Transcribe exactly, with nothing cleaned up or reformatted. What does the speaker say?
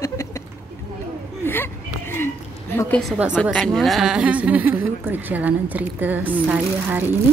Okey, sobat-sobat semua, sampai di sini dulu perjalanan cerita hmm. saya hari ini.